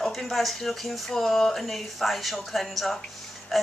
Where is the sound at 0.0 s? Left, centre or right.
Centre.